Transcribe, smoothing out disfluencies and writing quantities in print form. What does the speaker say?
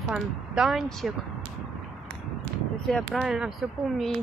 Фонтанчик. Если я правильно все помню.